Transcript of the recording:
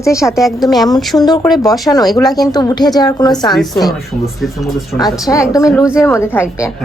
সাথে একদম এমন সুন্দর করে বসানো, এগুলা কিন্তু উঠে যাওয়ার কোনো চান্স নেই। অনেক সুন্দর, স্লিভসের মধ্যে স্টোন। আচ্ছা, একদমই লুজের মধ্যে থাকবে।